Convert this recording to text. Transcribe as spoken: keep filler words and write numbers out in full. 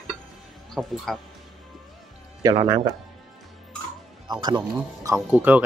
ขอบคุณครับ เดี๋ยวรอน้ำก่อน ลองขนมของ Google.